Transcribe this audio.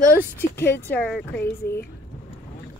Those two kids are crazy.